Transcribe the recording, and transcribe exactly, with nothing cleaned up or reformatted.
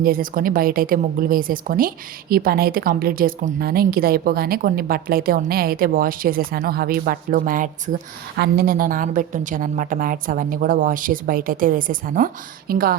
చేసేసుకొని బయట అయితే ముగ్గులు వేసేసుకొని ఈ పని అయితే కంప్లీట్ చేసుకుంటున్నాను. ఇంక ఇది అయిపోగానే కొన్ని బట్టలు అయితే ఉన్నాయి, అయితే వాష్ చేసేసాను. అవి బట్టలు, మ్యాట్స్ అన్నీ నిన్న నానబెట్టి ఉంచాను అనమాట. మ్యాట్స్ అవన్నీ కూడా వాష్ చేసి బయట అయితే వేసేసాను. ఇంకా.